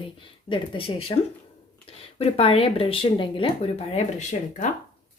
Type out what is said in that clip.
ഇതെടുത്ത ശേഷം ഒരു പഴയ ബ്രഷ് ഉണ്ടെങ്കിൽ ഒരു പഴയ ബ്രഷ് എടുക്കുക.